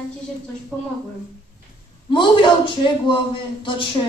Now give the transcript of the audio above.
Że w coś pomogłem. Mówią trzy głowy, to trzy.